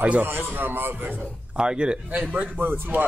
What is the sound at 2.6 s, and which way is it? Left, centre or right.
Speech, right.